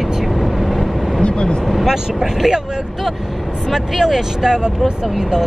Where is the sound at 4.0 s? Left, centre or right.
Centre.